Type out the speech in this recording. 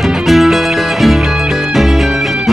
(no speech)